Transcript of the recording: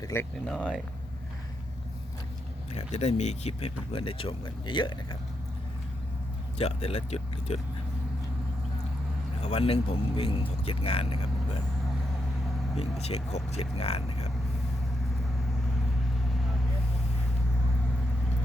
เล็กๆน้อยๆนะครับจะได้มีคลิปให้เพื่อนๆได้ชมกันเยอะๆนะครับ เจาะแต่ละจุดละจุด วันหนึ่งผมวิ่ง6-7งานนะครับเพื่อนๆวิ่งไปเช็ค6-7งานนะครับ